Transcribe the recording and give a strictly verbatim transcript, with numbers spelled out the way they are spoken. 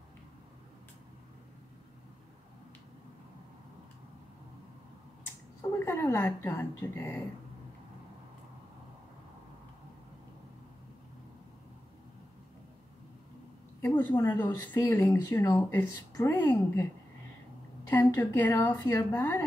So we got a lot done today. It was one of those feelings, you know, it's spring. Time to get off your butt.